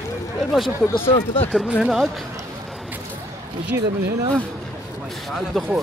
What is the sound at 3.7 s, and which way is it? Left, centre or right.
Speech, right.